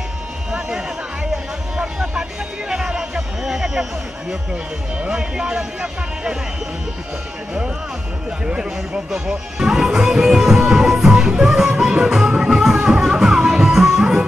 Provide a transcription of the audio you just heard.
బియ్యం కార్డు లేదా? పంపుతా.